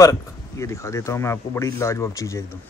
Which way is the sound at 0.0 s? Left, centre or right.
Left.